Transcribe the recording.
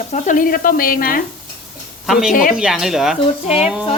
ซอสเทอรี่นี่ก็ต้มเองนะ ทำเองหมดทุกอย่างเลยเหรอ สูตรเชฟซอส